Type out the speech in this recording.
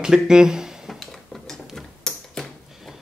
Klicken.